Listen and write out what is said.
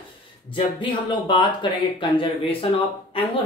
जब भी हम लोग बात करेंगे conservation of angular.